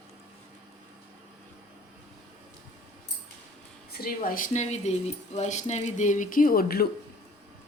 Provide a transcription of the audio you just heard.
శ్రీ వైష్ణవిదేవికి ఒడ్లు.